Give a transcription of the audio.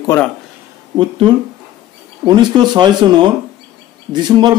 কৰা। উত্তৰ, 1906 চনৰ ডিচেম্বৰ।